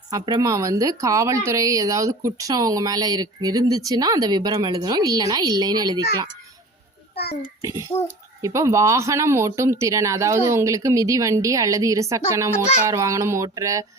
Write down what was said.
அப்புறமா வந்து காவல்துறை ஏதாவது குற்றம் உங்கள் மேலே இருந்துச்சுன்னா அந்த விபரம் எழுதணும், இல்லைன்னா இல்லைன்னு எழுதிக்கலாம். இப்போ வாகனம் ஓட்டும் திறன், அதாவது உங்களுக்கு மிதிவண்டி அல்லது இருசக்கர மோட்டார் வாகனம் ஓட்டுற.